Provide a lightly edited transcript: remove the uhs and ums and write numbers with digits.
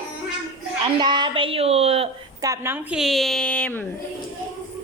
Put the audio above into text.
อันดาไปอยู่กับน้องพิมพ์